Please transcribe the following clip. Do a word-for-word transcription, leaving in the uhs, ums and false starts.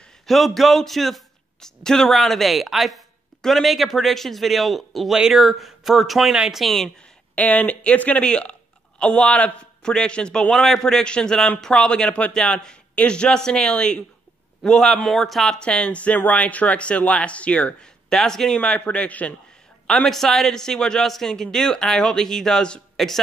He'll go to the, to the round of eight. I'm gonna make a predictions video later for twenty nineteen, and it's gonna be a lot of predictions, but one of my predictions that I'm probably gonna put down is Justin Haley will have more top tens than Ryan Truex did last year. That's gonna be my prediction. I'm excited to see what Justin can do, and I hope that he does excel.